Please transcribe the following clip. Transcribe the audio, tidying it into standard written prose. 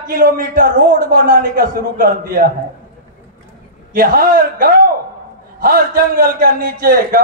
Kilometre road बनाने का शुरू कर दिया है कि हर गांव, हर जंगल के नीचे।